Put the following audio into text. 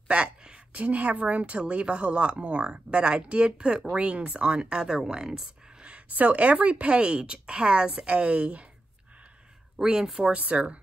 But didn't have room to leave a whole lot more. But I did put rings on other ones. So every page has a reinforcer.